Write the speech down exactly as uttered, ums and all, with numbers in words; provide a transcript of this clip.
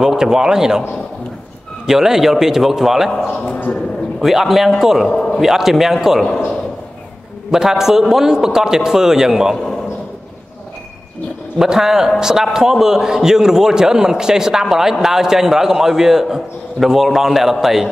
វកច្វល់ហ្នឹង យល់ទេ? យល់ពាក្យច្វកច្វល់ទេ? វាអត់មង្គល វាអត់ជាមង្គល។ បើថាធ្វើបុណ្យ ប្រកាសជាធ្វើអញ្ចឹងហ្មង។ បើថាស្ដាប់ធម៌ បើយើងរវល់ច្រើន មិនខ្ចីស្ដាប់បណ្ដោយ ដើរចេញបណ្ដោយ កុំឲ្យវារវល់ដល់អ្នកដទៃ។